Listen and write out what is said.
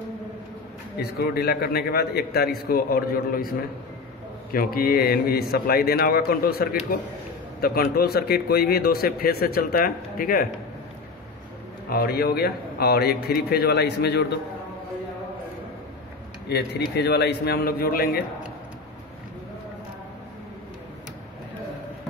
Screw ढीला करने के बाद एक तार इसको और जोड़ लो इसमें, क्योंकि ये सप्लाई देना होगा कंट्रोल सर्किट को। तो कंट्रोल सर्किट कोई भी दो से फेज से चलता है, ठीक है। और ये हो गया, और एक थ्री फेज वाला इसमें जोड़ दो, ये थ्री फेज वाला इसमें हम लोग जोड़ लेंगे।